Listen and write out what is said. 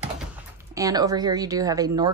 And over here you do have a